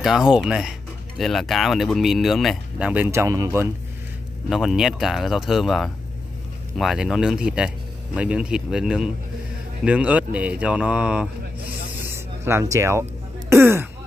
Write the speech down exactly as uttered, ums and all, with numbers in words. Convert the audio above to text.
Cá hộp này, đây là cá mà để bún mì nướng này, đang bên trong nó còn nó còn nhét cả cái rau thơm vào. Ngoài thì nó nướng thịt đây, mấy miếng thịt với nướng nướng ớt để cho nó làm chẻo.